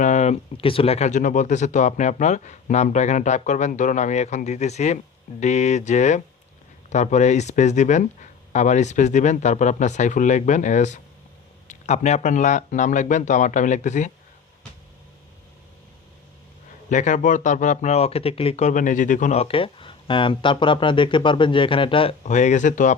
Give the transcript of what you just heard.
কিছু লেখার জন্য বলতেছে, তো আপনি আপনার নামটা এখানে টাইপ করবেন। ধরুন আমি এখন দিতেছি ডিজে, তারপরে স্পেস দিবেন, আবার স্পেস দিবেন, তারপর আপনার সাইফুল লিখবেন এস, আপনি আপনার নাম লিখবেন। তো আমারটা আমি লিখতেছি। লেখার পর তারপর আপনারা ওকেতে ক্লিক করবেন। এই যে দেখুন ওকে। তারপর আপনারা দেখতে পারবেন যে এখানে এটা হয়ে গেছে। তো।